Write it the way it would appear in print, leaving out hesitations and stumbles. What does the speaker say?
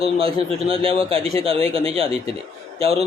करून मार्गदर्शन सूचना दिल्या व कायदेशीर कारवाई करण्याचे आदेश दिले. त्यावरून.